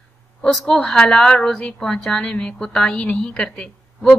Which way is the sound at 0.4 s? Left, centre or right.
Centre.